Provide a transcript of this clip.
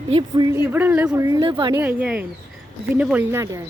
ഈ ഫുൾ ഇവിടെ ഉള്ള ഫുള്ള് പണി കഴിഞ്ഞാൽ പിന്നെ പൊളിഞ്ഞാട്ടിയാണ്.